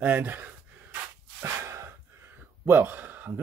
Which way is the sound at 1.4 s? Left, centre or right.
Right.